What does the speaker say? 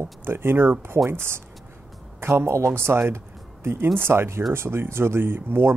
The inner points come alongside the inside here, so these are the more